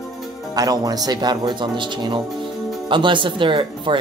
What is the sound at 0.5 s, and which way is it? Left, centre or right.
Speech, right.